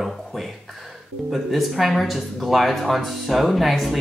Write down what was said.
Real quick. But this primer just glides on so nicely.